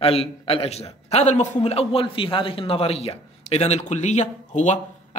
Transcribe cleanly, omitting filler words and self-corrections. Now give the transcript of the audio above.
الأجزاء. هذا المفهوم الأول في هذه النظرية. إذن الكلية هو.